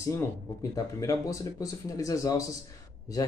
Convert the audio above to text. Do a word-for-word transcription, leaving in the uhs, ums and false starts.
Cima, vou pintar a primeira bolsa, depois eu finalizo as alças. Já.